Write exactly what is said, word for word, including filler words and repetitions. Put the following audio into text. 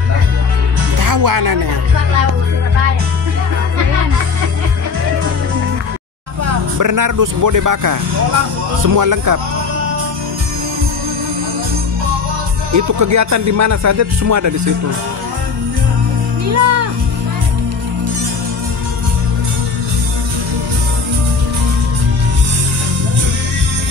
Tahu anaknya. Bernardus Bodebaka. Semua lengkap. Itu kegiatan di mana saja itu semua ada di situ.